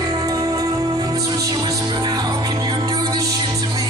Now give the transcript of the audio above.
That's when she whispered, how can you do this shit to me?